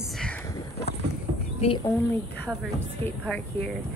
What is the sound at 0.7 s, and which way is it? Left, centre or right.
Boat, left.